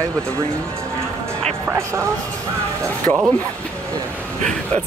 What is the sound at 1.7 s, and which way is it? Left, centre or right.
Speech, right.